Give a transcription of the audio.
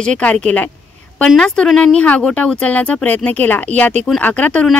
जयकार केलाय. 50 तरुणांनी हा गोटा उचलण्याचा प्रयत्न केला. यात एकूण 11 तरुणांनी.